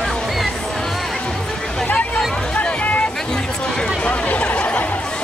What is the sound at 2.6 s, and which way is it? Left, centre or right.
Hubbub, left.